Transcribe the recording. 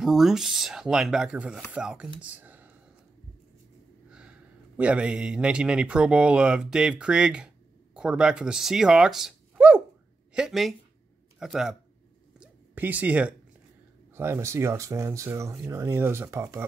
Bruce, linebacker for the Falcons. We have a 1990 Pro Bowl of Dave Krieg, quarterback for the Seahawks. Woo! Hit me. That's a PC hit. I am a Seahawks fan, so, you know, any of those that pop up.